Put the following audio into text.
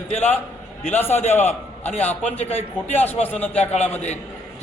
जनतेला दिलासा द्यावा आणि आपण जे काही खोटी आश्वासनं त्या काळामध्ये.